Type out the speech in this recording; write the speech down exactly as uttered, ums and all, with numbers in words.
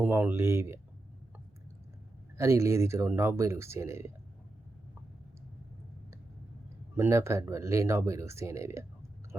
ပေါင်းလေးဗျ။အဲ့ဒီလေးဒီကျွန်တော်နောက်ပိတ်လို့ဆင်းတယ်ဗျ။မနက်ဖက်အတွက်လေးနောက်ပိတ်လို့ဆင်းတယ်ဗျ။